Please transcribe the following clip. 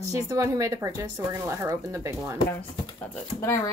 She's the one who made the purchase, so we're gonna let her open the big one. That's it. Then I ran.